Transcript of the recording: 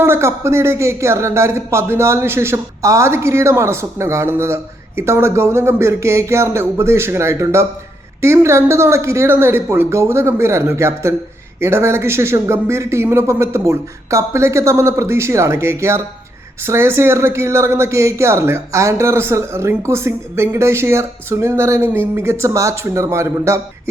തവണ കപ്പ് നേടിയ KKR 2014-ന് ശേഷം ആദ്യ കിരീടമാണ് സ്വപ്നം കാണുന്നത്. ഇത്തവണ ഗൗതം ഗംഭീർ KKRന്റെ ഉപദേശകനായിട്ടുണ്ട്. ടീം 2 തവണ കിരീടം നേടിയപ്പോൾ ഗൗതം ഗംഭീറായിരുന്നു ക്യാപ്റ്റൻ. ഇടവേളയ്ക്ക് ശേഷം ഗംഭീർ ടീമിനൊപ്പം എത്തുമ്പോൾ കപ്പിലേക്ക് എത്താമെന്ന പ്രതീക്ഷയിലാണ് KKR. Shreyas അയ്യറുടെ കീഴിലിറങ്ങുന്ന KKRൽ ആൻഡ്രെ റസൽ, റിങ്കു സിംഗ്, വെങ്കടേഷ് അയ്യർ, സുനിൽ നരേൻ എന്നീ മികച്ച മാച്ച് വിന്നർമാരുമുണ്ട്.